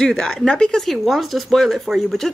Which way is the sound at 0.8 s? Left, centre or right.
Centre.